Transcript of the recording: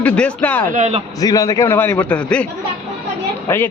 একটু দেশ না, জিবলাতে কেমন পানি পড়তেছে দে। এই।